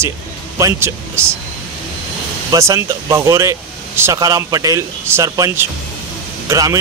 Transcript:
पंच बसंत भगोरे, सखाराम पटेल, सरपंच ग्रामीण।